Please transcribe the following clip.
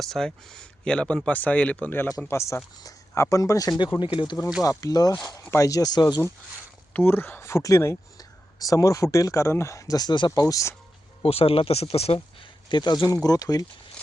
5-6 आहे, याला पण 5-6, याला पण 5-6. आपण पण शेंडे खोडणी केली होती, परंतु आपलं पाहिजे असं अजून तूर फुटली नाही. समोर फुटेल, कारण जसं जसं पाऊस ओसरला तसं तसं ते तर अजून ग्रोथ होईल.